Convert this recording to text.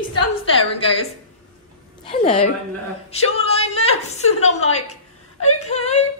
He stands there and goes, hello. Shoreline left. And I'm like, okay.